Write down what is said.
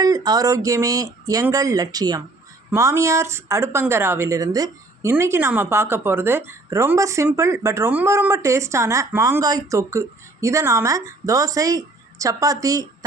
ஆரோக்கியமே எங்கள் லட்சியம். மாமியார்ஸ் அடுப்பங்கராவிலிருந்து இன்றைக்கி நாம் பார்க்க போகிறது ரொம்ப சிம்பிள் பட் ரொம்ப ரொம்ப டேஸ்டான மாங்காய் தொக்கு. இதை நாம் தோசை, சப்பாத்தி,